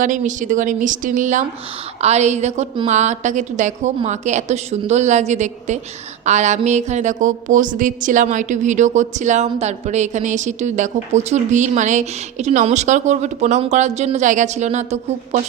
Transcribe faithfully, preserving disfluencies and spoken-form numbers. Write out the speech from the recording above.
দোকানে মিষ্টি দোকানে মিষ্টি নিলাম। আর এই দেখো মাটাকে একটু দেখো, মাকে এত সুন্দর লাগছে দেখতে। আর আমি এখানে দেখো পোস্ট দিচ্ছিলাম আর একটু ভিডিও করছিলাম। তারপরে এখানে এসে একটু দেখো প্রচুর ভিড়, মানে একটু নমস্কার করবো, একটু প্রণাম করার জন্য জায়গা ছিল না, তো খুব কষ্ট।